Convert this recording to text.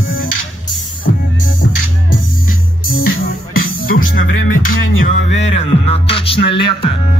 Душно, время дня, не уверен, но точно лето.